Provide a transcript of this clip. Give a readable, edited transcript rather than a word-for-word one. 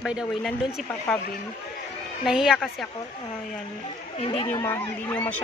By the way, nandun si Papa Bin. Nahiya kasi ako. Ayan, hindi niyo.